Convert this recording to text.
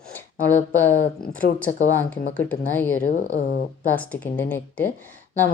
നമ്മൾ ഫ്രൂട്ട്സൊക്കെ വാങ്ങിക്കുമ്പോൾ കിട്ടുന്ന ഈ ഒരു പ്ലാസ്റ്റിക്കിന്റെ നെറ്റ്.